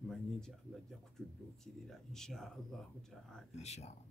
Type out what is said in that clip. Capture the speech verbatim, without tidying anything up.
Manyi nti Allah ajja kutudduukirira, insha Allahu taala. Inshallah.